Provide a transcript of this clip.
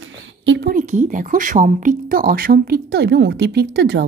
এরপরে কি দেখো, সম্পৃক্ত, অসম্পৃক্ত এবং অতিপৃক্ত দ্রবণ।